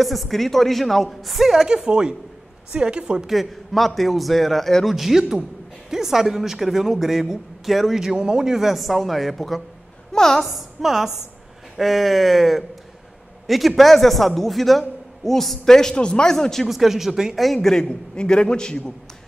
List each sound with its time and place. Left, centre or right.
0.0 s a man's voice: centre
1.7 s a woman's voice: centre
3.3 s a man's voice: centre
4.9 s a man's voice: centre
10.4 s a man's voice: centre
16.6 s speech: centre
17.6 s a man's voice: centre